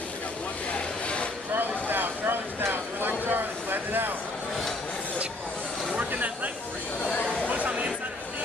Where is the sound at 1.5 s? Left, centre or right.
Right.